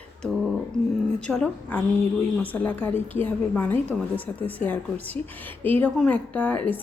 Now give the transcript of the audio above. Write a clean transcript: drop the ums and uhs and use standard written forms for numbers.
তো চলো আমি রুই মশলা কারি কীভাবে বানাই তোমাদের সাথে শেয়ার করছি। এই রকম একটা।